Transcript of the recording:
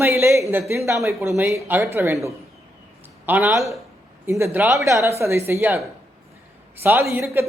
உண்மையிலே இந்த தீண்டாமை கொடுமை அகற்ற வேண்டும். ஆனால் இந்த திராவிட அரசு அதை செய்யாது. சாதி இருக்க.